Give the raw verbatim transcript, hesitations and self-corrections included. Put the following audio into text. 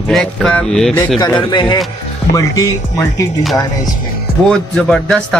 Black का black colour में है, multi multi design है इसमें, बहुत ज़बरदस्त।